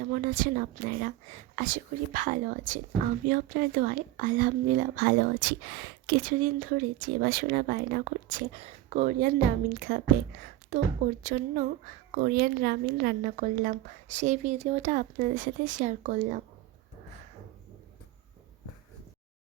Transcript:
কেমন আছেন আপনারা? আশা করি ভালো আছেন। আমিও আপনার দোয়ায় আলহামদুলিল্লাহ ভালো আছি। কিছুদিন ধরে যে বাসনা বায়না করছে কোরিয়ান রামিন খাবে, তো ওর জন্য কোরিয়ান রামিন রান্না করলাম। সেই ভিডিওটা আপনাদের সাথে শেয়ার করলাম।